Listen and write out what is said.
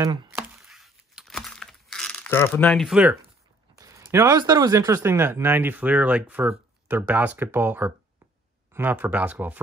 Start off with 90 Fleer. You know, I always thought it was interesting that 90 Fleer, like for their basketball, or not for basketball,